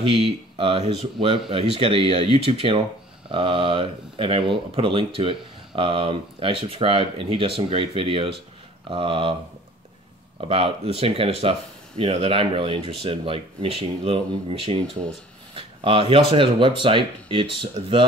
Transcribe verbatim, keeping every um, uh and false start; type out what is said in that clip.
He uh, his web uh, he's got a, a YouTube channel, uh, and I will put a link to it. Um, I subscribe, and he does some great videos uh, about the same kind of stuff, you know, that I'm really interested in, like machine little machining tools. Uh, he also has a website. It's the.